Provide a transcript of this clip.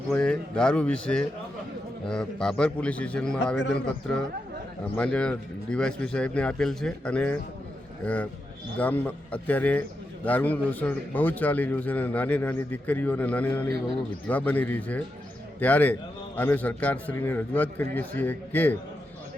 લોકોએ દારૂ વિશે ભાભર પોલીસ સ્ટેશનમાં આવેદનપત્ર માન્ય ડીવાયએસપી સાહેબને આપેલ છે અને ગામ અત્યારે દારૂનું દૂષણ બહુ જ ચાલી રહ્યું છે અને નાની નાની દીકરીઓ અને નાની નાની વહુઓ વિધવા બની રહી છે, ત્યારે અમે સરકારશ્રીને રજૂઆત કરીએ છીએ કે.